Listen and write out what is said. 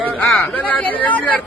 ಹಾ.